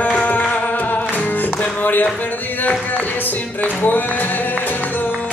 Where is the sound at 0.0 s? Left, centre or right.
Left.